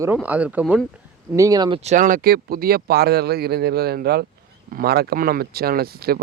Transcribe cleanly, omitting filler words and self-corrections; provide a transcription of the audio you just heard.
அதற்கு முன் நீங்கள் நம்ம சேனலுக்கு புதிய பார்வையாளர்கள் இருந்தீர்கள் என்றால் மறக்காமல் நம்ம சேனலை சப்ஸ்கிரைப்.